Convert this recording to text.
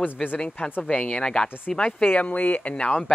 Was visiting Pennsylvania and I got to see my family, and now I'm back.